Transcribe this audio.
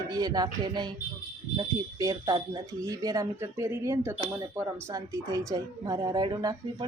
દે, નાખે નહીં, નથી પહેરતા જ નથી. એ બેરામીટર પહેરી લે ને તો મને પરમ શાંતિ થઈ જાય. મારે આ રાયડું નાખવી પડે.